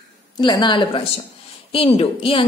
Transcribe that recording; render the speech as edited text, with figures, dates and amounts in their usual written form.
ഇല്ലേ? 4 പ്രാവശ്യം. ഇൻറ്റു ഈ